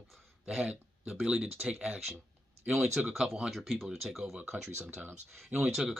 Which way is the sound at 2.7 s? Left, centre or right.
Centre.